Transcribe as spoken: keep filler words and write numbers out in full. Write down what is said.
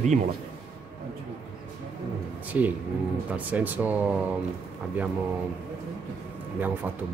Imola. Sì, in tal senso abbiamo, abbiamo fatto